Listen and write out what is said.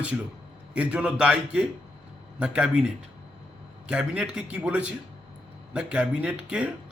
ছিল। এর জন্য দায়ী কে? না ক্যাবিনেট। ক্যাবিনেটকে কি বলেছে? না ক্যাবিনেটকে।